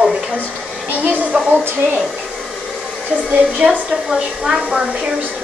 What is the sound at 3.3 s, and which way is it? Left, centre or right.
A woman's voice, right.